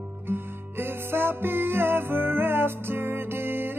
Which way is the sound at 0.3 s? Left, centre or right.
Right.